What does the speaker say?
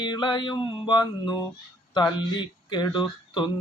വന്നു തല്ലിക്കെടുത്തുന്നു.